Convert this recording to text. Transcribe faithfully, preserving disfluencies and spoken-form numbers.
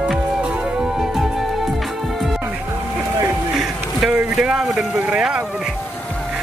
दै बिथाङा आंखौ दोनबोग्राया आंबो।